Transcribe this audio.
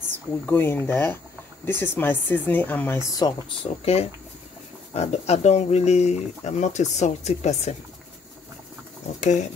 will go in there. This is my seasoning and my salt, okay? I don't really, I'm not a salty person, okay?